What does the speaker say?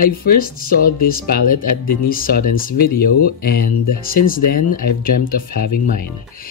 I first saw this palette at Denise Sotten's video, and since then I've dreamt of having mine.